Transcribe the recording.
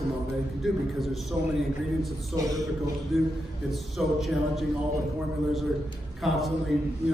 That you can do because there's so many ingredients, it's so difficult to do, it's so challenging, all the formulas are constantly,